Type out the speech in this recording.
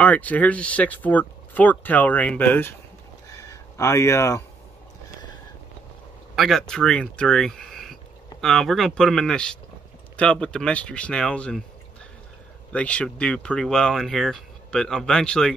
Alright, so here's the 6 forktail rainbows. I got 3 and 3. We're gonna put them in this tub with the mystery snails, and they should do pretty well in here. But eventually,